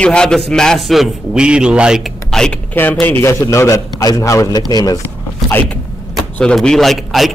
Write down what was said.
You have this massive We Like Ike campaign. You guys should know that Eisenhower's nickname is Ike. So the We Like Ike.